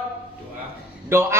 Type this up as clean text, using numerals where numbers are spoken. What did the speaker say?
Doa.